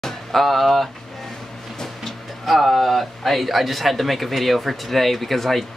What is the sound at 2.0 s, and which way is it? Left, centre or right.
Speech, centre.